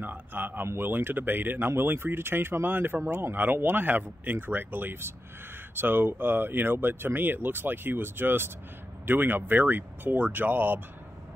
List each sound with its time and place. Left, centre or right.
0.0 s speech: right